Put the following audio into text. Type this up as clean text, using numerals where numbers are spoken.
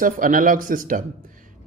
Of analog system.